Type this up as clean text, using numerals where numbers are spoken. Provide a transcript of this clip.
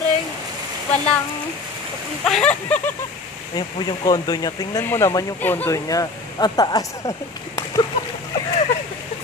Walang pupuntahan. Ayan po yung condo niya. Tingnan mo naman yung condo niya. Ang taas.